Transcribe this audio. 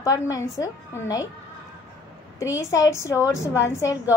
Apartments ఉన్నాయి. 3 sides roads, 1 side.